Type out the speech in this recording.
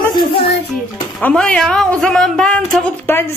Ama ya o zaman ben tavuk bence.